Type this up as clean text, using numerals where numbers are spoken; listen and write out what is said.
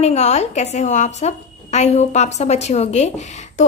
Morning all, कैसे हो आप सब? I hope आप सब अच्छे होंगे। तो।